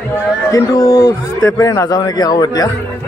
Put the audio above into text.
কিন্তু ষ্টেপেৰে নাযাওঁ নেকি আকৌ এতিয়া।